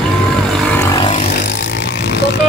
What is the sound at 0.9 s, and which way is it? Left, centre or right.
Vehicle, centre.